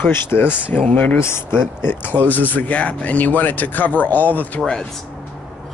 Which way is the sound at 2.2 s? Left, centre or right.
Left.